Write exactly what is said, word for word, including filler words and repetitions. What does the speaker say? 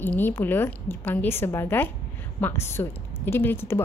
Ini pula dipanggil sebagai maksud. Jadi bila kita buat